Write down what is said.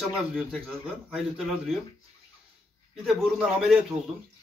Akşamlar diliyorum tekrardan. Hayırlı iftarlar diliyorum. Bir de burundan ameliyat oldum.